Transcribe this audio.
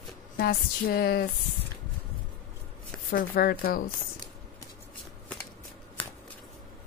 Messages for Virgos.